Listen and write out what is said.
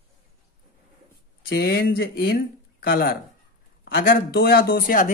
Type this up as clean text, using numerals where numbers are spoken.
Change in colour. अगर दो या दो से अधिक।